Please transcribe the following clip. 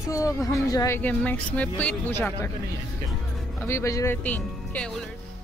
तो अब हम जाएंगे मैक्स में पेट पूजा करने। अभी बज रहे 3। क्या।